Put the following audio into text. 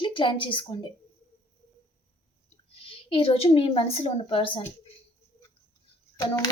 Claim చేసుకోండి. ఈరోజు మీ మనసులో ఉన్న పర్సన్ తను.